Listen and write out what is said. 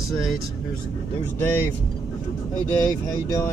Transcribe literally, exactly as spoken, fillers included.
There's there's Dave. Hey Dave, how you doing?